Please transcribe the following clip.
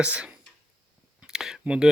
Модель.